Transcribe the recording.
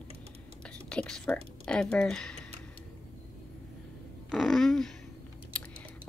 Because it takes forever.